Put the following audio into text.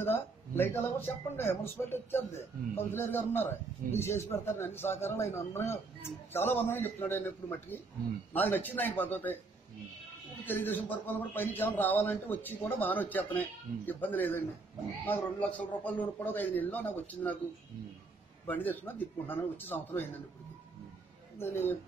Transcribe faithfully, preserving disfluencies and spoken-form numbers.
కదా, లైట్ అలా కూడా చెప్పండి, మున్సిపాలిటీ వచ్చేది, కౌన్సిలర్ గారు ఉన్నారు, మీరు చేసి పెడతారు అన్ని సహకారాలు. ఆయన అందరూ చాలా వందనాలు చెప్తున్నాడు ఆయన. ఇప్పుడు మట్టికి నాకు నచ్చింది ఆయన పద్ధతి. ఇప్పుడు తెలుగుదేశం పరిపాలన కూడా పైన చాలా రావాలంటే వచ్చి కూడా బాగానే వచ్చేస్తున్నాయి, ఇబ్బంది లేదండి. నాకు రెండు లక్షల రూపాయలు లోన్ కూడా ఒక ఐదు నెలల్లో నాకు వచ్చింది. నాకు బండి తెచ్చుకున్నా తిప్పుకుంటున్నాను, వచ్చి సంవత్సరం అయిందండి ఇప్పుడు. నేను.